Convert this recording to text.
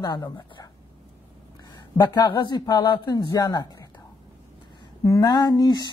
نانۆمەترە. بە کاغەزی پاڵاوتن جیا ناکرێتەوە. نانیش.